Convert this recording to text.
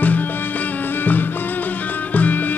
(no speech)